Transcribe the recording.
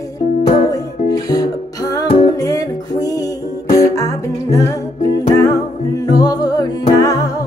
A poet, a pawn and a queen. I've been up and down and over and out.